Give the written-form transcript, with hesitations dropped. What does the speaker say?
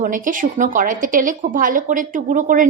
ধনেকে শুকনো কড়াইতে টেলে খুব ভালো করে একটু গুঁড়ো করে।